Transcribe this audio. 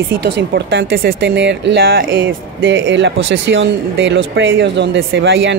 Requisitos importantes es tener la posesión de los predios donde se vayan.